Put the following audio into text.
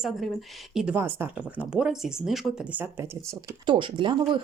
Гривень і два стартових набори зі знижкою 55%. Тож для нових